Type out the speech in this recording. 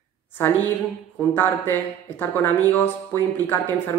Salir, juntarte, estar con amigos puede implicar que enfermes.